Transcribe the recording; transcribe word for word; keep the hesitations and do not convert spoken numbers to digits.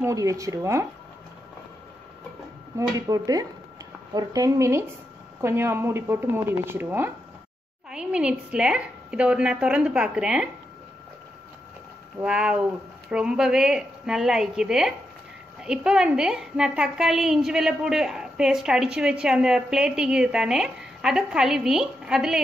மூடி வச்சுருவோம். மூடி போட்டு ஒரு டென் மினிட்ஸ் கொஞ்சம் மூடி போட்டு மூடி வச்சுருவோம். ஃபைவ் மினிட்ஸில் இதை ஒரு நான் திறந்து பார்க்குறேன். வாவ், ரொம்பவே நல்லா ஆயிக்குது. இப்போ வந்து நான் தக்காளி இஞ்சி வெள்ளைப்பூடு பேஸ்ட் அடித்து வச்ச அந்த பிளேட்டுக்கு தானே, அதை கழுவி அதில்.